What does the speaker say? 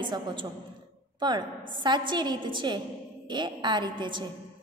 શકો છો, પણ સાચી રીત છે એ આ રીતે છે.